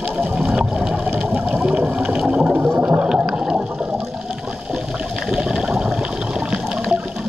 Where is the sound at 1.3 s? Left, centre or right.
Right.